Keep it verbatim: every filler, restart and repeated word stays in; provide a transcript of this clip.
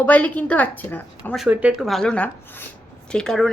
মোবাইলে কিনতে পারছে না, আমার শরীরটা একটু ভালো না, সেই কারণে।